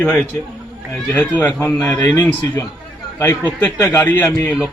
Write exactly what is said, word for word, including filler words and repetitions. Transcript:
হয়েছে, যেহেতু এখন রেইনিং সিজন, তাই প্রত্যেকটা গাড়ি আমি।